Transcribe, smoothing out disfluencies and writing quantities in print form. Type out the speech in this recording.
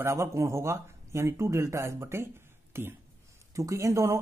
बराबर कोण होगा, यानी 2 डेल्टा S बटे 3। क्योंकि इन दोनों।